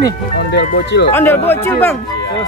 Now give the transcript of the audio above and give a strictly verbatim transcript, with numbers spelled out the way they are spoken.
Nih, ondel bocil. Ondel bocil, Bang. Iya.